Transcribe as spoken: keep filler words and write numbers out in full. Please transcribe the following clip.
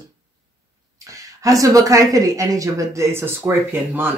Als we bekijken die energy van deze Scorpion man.